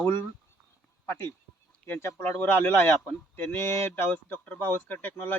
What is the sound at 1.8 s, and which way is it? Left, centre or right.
Speech, left.